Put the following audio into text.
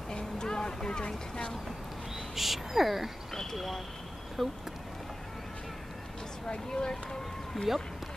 And do you want your drink now? Sure. What do you want? Coke. Just regular Coke? Yep.